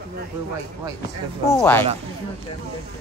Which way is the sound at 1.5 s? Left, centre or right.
Centre.